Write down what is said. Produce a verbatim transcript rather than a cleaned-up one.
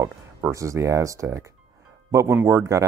Versus the Aztec. But when word got